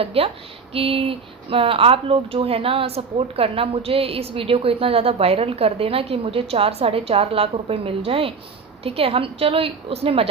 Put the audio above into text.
लग गया कि आप लोग जो है ना सपोर्ट करना मुझे, इस वीडियो को इतना ज़्यादा वायरल कर देना कि मुझे 4-4.5 लाख रुपए मिल जाएं, ठीक है। हम चलो उसने मजाक।